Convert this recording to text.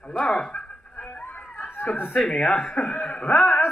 Hello. It's good to see me, huh? Where